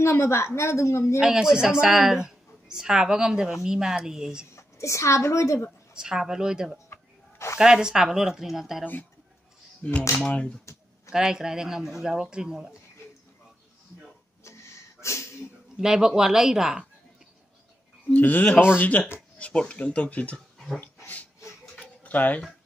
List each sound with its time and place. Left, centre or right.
0.0 s a woman's voice: left
1.2 s a woman's voice: centre
4.6 s a woman's voice: left
5.9 s a woman's voice: centre
6.9 s a sound: left
7.5 s a woman's voice: centre
9.8 s speech: centre
11.1 s a woman's voice: centre
14.4 s a sound: left
15.8 s a woman's voice: centre
18.1 s speech: left
20.8 s dog: left
21.7 s tick-tock: left